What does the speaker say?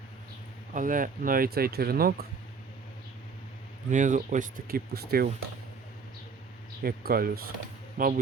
Але навіть цей черенок знизу ось таки пустив, як калюс. Мабуть,